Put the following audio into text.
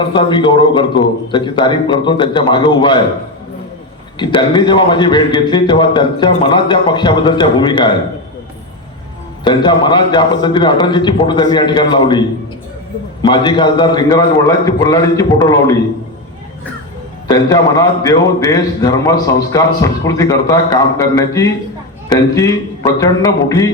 मी गौरव करतो, त्याची तारीफ करतो, त्यांच्या मागे उभा आहे की त्यांनी जेव्हा माझी भेट घेतली तेव्हा त्यांच्या मनात ज्या पक्षाबद्दलच्या भूमिका आहे, त्यांच्या मनात ज्या पद्धतीने अटलजीची फोटो त्यांनी या ठिकाणी लावली, माजी खासदार लिंगराज वल्लाळींची फोटो लावली, त्यांच्या मनात देव, देश, धर्म, संस्कार, संस्कृती करता काम करण्याची त्यांची प्रचंड मोठी.